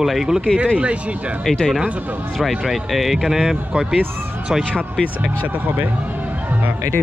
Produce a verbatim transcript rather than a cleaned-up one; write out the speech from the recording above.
এগুলো কি এটাই? এইটাই না? Right right. এখানে কয় পিস? ছয় সাত পিস একসাথে হবে। এটাই।